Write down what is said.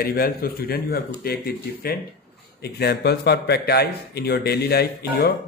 Very well. So student, you have to take the different examples for practice in your daily life, in your